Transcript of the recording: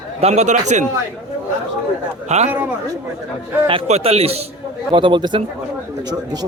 দাম কত রাখছেন? হ্যাঁ, 1.45। কত বলতেছেন?